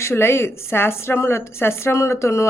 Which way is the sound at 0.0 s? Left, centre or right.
Left.